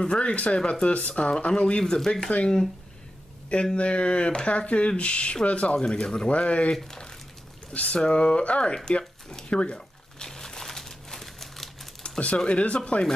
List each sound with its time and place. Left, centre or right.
0.0 s speech: left
3.7 s speech: left
5.8 s speech: centre
6.7 s speech: centre
7.7 s speech: left
9.5 s crumpling: left; by 11.9 s centre
12.0 s a sound: left
12.4 s speech: left